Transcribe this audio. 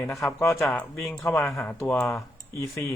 นะครับ ก็จะวิ่งเข้ามาหาตัว EC.